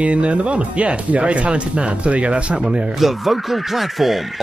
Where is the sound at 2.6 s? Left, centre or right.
Centre.